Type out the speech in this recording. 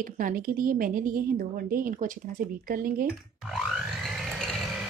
बनाने के लिए मैंने लिए हैं 2 अंडे, इनको अच्छी तरह से बीट कर लेंगे।